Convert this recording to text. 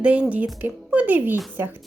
День, дітки. Подивіться,